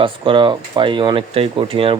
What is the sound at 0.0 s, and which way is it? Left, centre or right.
Speech, right.